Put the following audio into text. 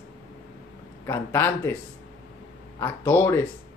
Cantantes, actores.